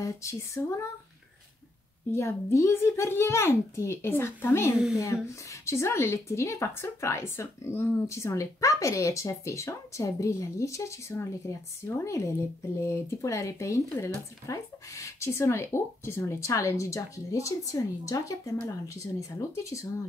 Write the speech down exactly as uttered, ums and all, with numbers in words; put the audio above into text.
Ci sono gli avvisi per gli eventi, esattamente. Ci sono le letterine pack surprise, mm, ci sono le papere, c'è Fashion, c'è Brilla Alice, ci sono le creazioni, le, le, le, tipo la repaint delle LOL Surprise, ci sono le, uh, ci sono le challenge, i giochi, le recensioni, i giochi a tema LOL, ci sono i saluti, ci sono.